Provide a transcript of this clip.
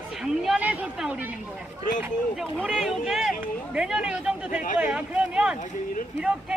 작년에 솔방울이 된 거야. 이제 올해 요게 내년에 요 정도 될 거야. 그러면 이렇게.